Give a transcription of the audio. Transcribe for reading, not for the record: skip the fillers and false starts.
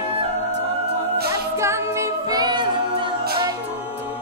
That's got me feeling this way.